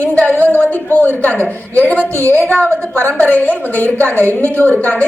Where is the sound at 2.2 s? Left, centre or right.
Right.